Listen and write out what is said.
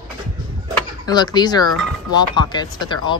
And look, these are wall pockets, but they're all